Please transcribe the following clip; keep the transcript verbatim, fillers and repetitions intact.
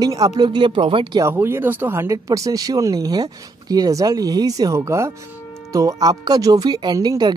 आप लोगों के लिए प्रोवाइड किया हो, ये दोस्तों hundred percent sure नहीं है कि रिजल्ट यही से होगा। तो आपका जो भी एंडिंग टारगेट।